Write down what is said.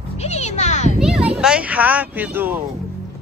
Menina! Vai rápido!